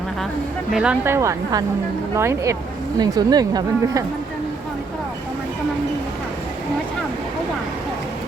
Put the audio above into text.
นะคะ เมลอนไต้หวันพันธุ์101 101ค่ะเพื่อน มันจะมีความกรอบของมันกำลังดีค่ะ เนื้อฉ่ำแล้วก็หวานหอม